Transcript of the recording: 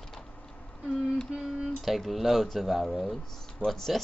Mm-hmm. Take loads of arrows. What's this?